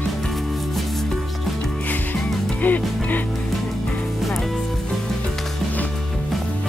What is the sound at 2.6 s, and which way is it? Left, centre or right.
Music, left.